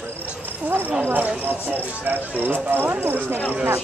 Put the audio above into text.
I wonder how snake is not.